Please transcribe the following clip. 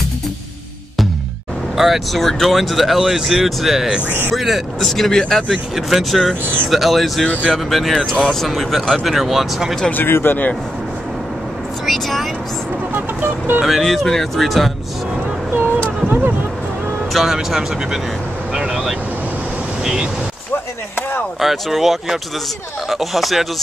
We're going to the LA Zoo today. This is going to be an epic adventure to the LA Zoo. If you haven't been here, it's awesome. I've been here once. How many times have you been here? 3 times. He's been here 3 times. John, how many times have you been here? I don't know, like 8. What in the hell? We're walking up to this Los Angeles